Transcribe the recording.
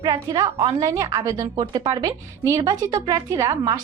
প্রার্থীরা অনলাইনে আবেদন করতে পারবেন। নির্বাচিত প্রার্থীরা মাসিক।